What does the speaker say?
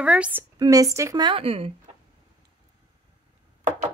Reverse Mystic Mountain.